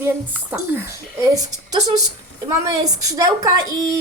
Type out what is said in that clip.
Więc tak. Mamy skrzydełka i